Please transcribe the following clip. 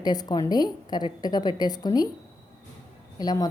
పెట్టేసుకోండి. కరెక్ట్గా పెట్టేసుకుని ఇలా.